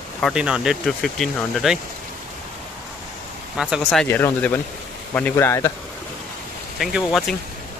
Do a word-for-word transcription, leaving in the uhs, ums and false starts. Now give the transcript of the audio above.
Thirteen hundred to fifteen hundred है। माछाको size हेरेर हुन्छ त्यो पनि भन्ने कुरा आयो त। Thank you for watching.